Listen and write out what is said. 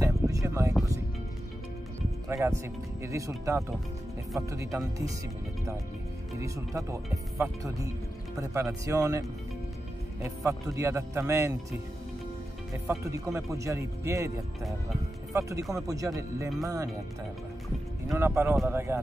Semplice, ma è così. Ragazzi, il risultato è fatto di tantissimi dettagli, il risultato è fatto di preparazione, è fatto di adattamenti, è fatto di come poggiare i piedi a terra, è fatto di come poggiare le mani a terra. In una parola, ragazzi,